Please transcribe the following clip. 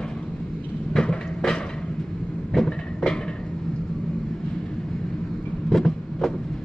(no speech)